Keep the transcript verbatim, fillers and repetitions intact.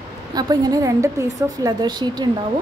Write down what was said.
അപ്പോൾ ഇങ്ങനെ രണ്ട് piece of leather sheet ഉണ്ടാവും.